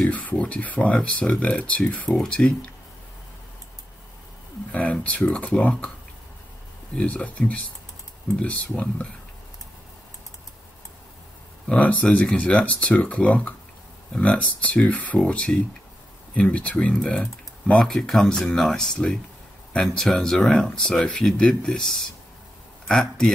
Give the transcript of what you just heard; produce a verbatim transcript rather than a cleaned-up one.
two forty-five, so there two forty, and two o'clock is, I think it's this one there. All right, so as you can see, that's two o'clock and that's two forty in between there. Market comes in nicely and turns around. So if you did this at the